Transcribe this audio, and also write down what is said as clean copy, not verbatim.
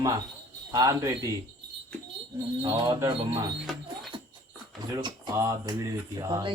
అమ్మ ఆ అంటే ఏంటి? ఆదర బొమ్మ చూడు, ఆ వీడియో పెట్టి.